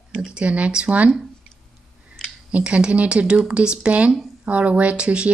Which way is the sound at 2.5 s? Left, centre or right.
Centre.